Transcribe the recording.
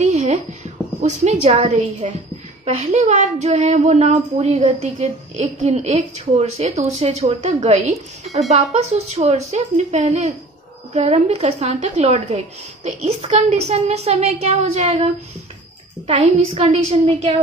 है उसमें जा रही है। पहली बार जो है वो नाव पूरी गति के एक छोर से दूसरे छोर तक गई और वापस उस छोर से अपने पहले प्रारंभिक स्थान तक लौट गई। तो इस कंडीशन में समय क्या हो जाएगा, टाइम इस कंडीशन में क्या।